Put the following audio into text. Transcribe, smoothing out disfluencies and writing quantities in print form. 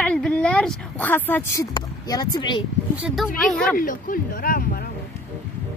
البلارج وخاصها تشدو. يلا تبعية. نشدو. تبعية كله كله. راما راما.